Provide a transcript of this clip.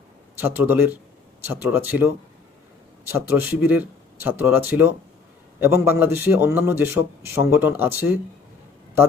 ছাত্রদলের ছাত্ররা ছিল, ছাত্র শিবিরের ছাত্ররা ছিল এবং বাংলাদেশে অন্যান্য যেসব সংগঠন আছে।